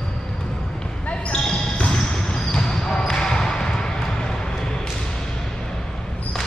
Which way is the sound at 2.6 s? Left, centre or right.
Centre.